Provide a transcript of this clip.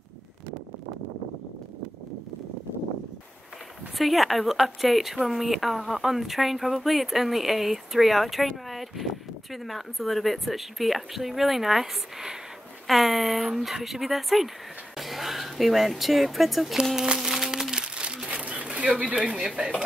So yeah, I will update when we are on the train probably. It's only a 3-hour train ride through the mountains a little bit, so it should be actually really nice. And we should be there soon. We went to Pretzel King. You'll be doing me a favor.